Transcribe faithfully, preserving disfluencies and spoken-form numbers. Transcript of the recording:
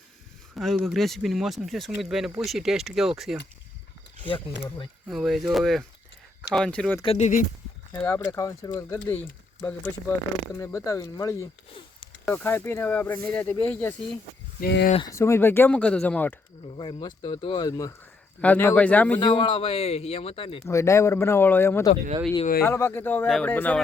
આવ્યું કંઈક રેસીપીની મોસમ છે. સુમિતભાઈને પૂછી ટેસ્ટ કેવો છે એમ. એક નંબર ભાઈ. હવે જો હવે ખાવાની શરૂઆત કરી દીધી. હવે આપણે ખાવાની શરૂઆત કરી દઈએ, બાકી પછી પાછું થોડુંક તમને બતાવીને મળીએ. તો ખાઈ પીને હવે આપણે નિરાંતે બેસી ગયા છીએ. ને સુમિતભાઈ, કેમ હતું જમાવટ? ભાઈ મસ્ત હતો આજમાં. આજમાં ભાઈ જામી ગયું. બનાવવાળા ભાઈ એમ હતા ને. હવે ડ્રાઈવર બનાવવાળો એમ હતો. રવિ ભાઈ. હાલો, બાકી તો હવે આપણે છે ને.